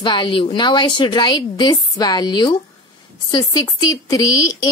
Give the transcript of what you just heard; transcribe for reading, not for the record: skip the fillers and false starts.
Value. Now I should write this value. So 63.